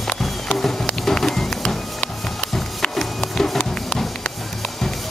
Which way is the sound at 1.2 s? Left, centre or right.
Centre.